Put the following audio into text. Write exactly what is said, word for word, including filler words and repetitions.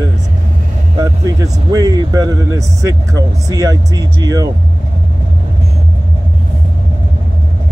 Is. I think it's way better than this Citgo, C I T G O.